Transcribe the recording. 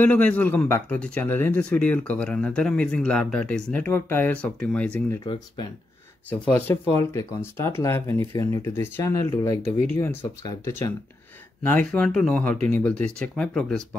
Hello guys, welcome back to the channel. In this video, we'll cover another amazing lab, that is network tiers optimizing network spend. So first of all, click on start lab, and if you are new to this channel, do like the video and subscribe the channel. Now if you want to know how to enable this, check my progress bar.